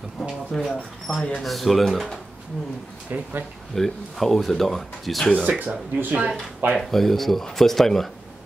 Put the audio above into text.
哦，对啊，发炎了。 Swollen 啊。嗯，OK，来。 How old is the dog 啊？几岁了？ 6 啊，6岁，5啊。 5 years old. First time 啊。